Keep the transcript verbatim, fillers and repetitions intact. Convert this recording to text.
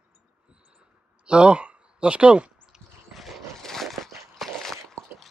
So, let's go.